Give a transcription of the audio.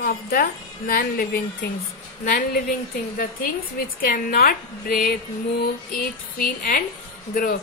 Of the non-living things. Non-living things, the things which cannot breathe, move, eat, feel and grow.